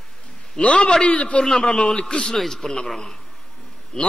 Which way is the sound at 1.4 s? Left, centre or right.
Centre.